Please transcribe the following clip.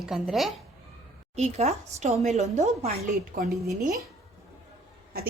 ಯಾಕಂದರೆ ಈಗ ಸ್ಟವ್ ಮೇಲೆ ಒಂದು ಬಾಣಲಿ ಇಟ್ಕೊಂಡಿದ್ದೀನಿ. ಅದಕ್ಕೆ.